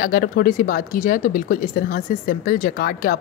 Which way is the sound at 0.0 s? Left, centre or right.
Left.